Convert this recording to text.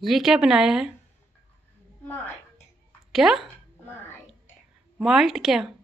ये क्या बनाया है? माल्ट। क्या? माल्ट। माल्ट क्या?